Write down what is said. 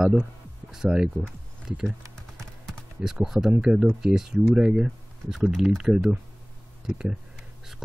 दो सारे को, ठीक है। इसको ख़त्म कर दो, केस you रह गया, इसको डिलीट कर दो, ठीक है। इसको।